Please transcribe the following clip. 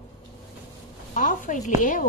Of ஒயிட்லேயே.